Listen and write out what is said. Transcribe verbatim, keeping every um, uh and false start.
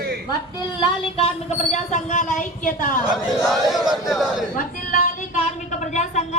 వర్ధిల్లాలి కార్మిక ప్రజా సంఘాల ఐక్యత. వర్ధిల్లాలి కార్మిక ప్రజా సంఘాల.